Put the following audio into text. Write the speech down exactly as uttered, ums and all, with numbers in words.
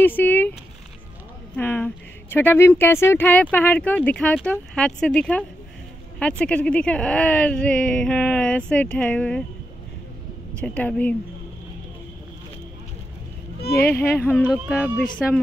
सी। हाँ, छोटा भीम कैसे उठाए पहाड़ को, दिखाओ तो, हाथ से दिखाओ, हाथ से करके दिखा। अरे हाँ, ऐसे उठाए हुए छोटा भीम। ये है हम लोग का बिरसा।